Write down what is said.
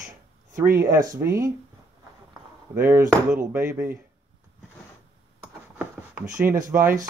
3SV. There's the little baby machinist vise.